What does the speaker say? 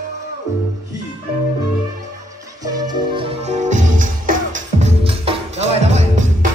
Давай, давай.